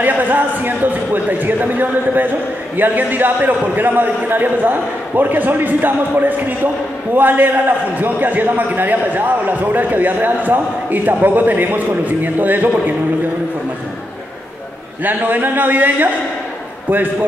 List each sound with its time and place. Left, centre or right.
0.0 s a man's voice: right
15.0 s a man's voice: right